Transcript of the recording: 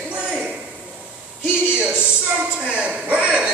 Way. He is sometimes blinded.